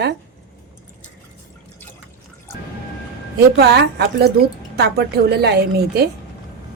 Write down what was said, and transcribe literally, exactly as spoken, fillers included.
हे पहा, आपलं दूध तापत ठेवलेलं आहे मी इथे.